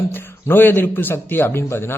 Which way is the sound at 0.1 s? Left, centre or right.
Left.